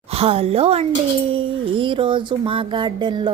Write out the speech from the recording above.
Hello అండి, ఈరోజు మా గార్డెన్లో.